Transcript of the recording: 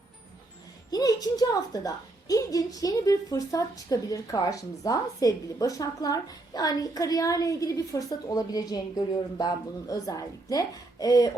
Yine ikinci haftada ilginç yeni bir fırsat çıkabilir karşımıza sevgili Başaklar. Yani kariyerle ilgili bir fırsat olabileceğini görüyorum ben bunun özellikle.